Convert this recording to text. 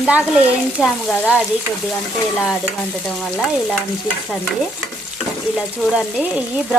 ఇందాకలు వేయించాము కదా, అది కొద్దిగా అంతా ఇలా అడుగంటడం వల్ల ఇలా అనిపిస్తుంది. ఇలా చూడండి, ఈ.